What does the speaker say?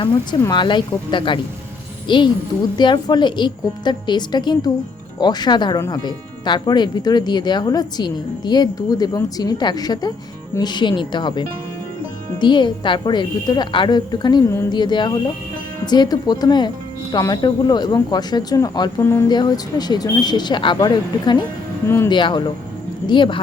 হচ্ছে মালাই কোপ্তা কারি। এই দুধ দেওয়ার ফলে এই কোপ্তার টেস্টটা কিন্তু অসাধারণ হবে। তারপর এর ভিতরে দিয়ে দেওয়া হলো চিনি। দিয়ে দুধ এবং চিনিটা একসাথে মিশিয়ে নিতে হবে। দিয়ে তারপর এর ভিতরে আরও একটুখানি নুন দিয়ে দেওয়া হলো। যেহেতু প্রথমে টমেটোগুলো এবং কষার জন্য অল্প নুন দেওয়া হয়েছিল, সেই জন্য শেষে আবারও একটুখানি নুন দেওয়া হলো। দিয়ে।